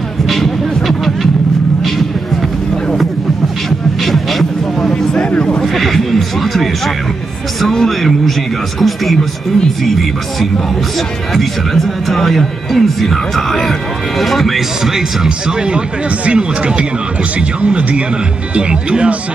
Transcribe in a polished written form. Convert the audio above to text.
Mums, latviešiem, saule ir mūžīgās kustības un dzīvības simbols, visa redzētāja un zinātāja. Mēs sveicam sauli, zinot, ka pienākusi jauna diena un tumsa.